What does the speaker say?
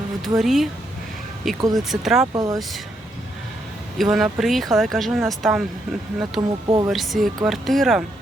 В дворі, і коли це трапилось, і вона приїхала, я кажу, у нас там на тому поверсі квартира.